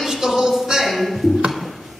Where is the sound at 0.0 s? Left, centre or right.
Centre.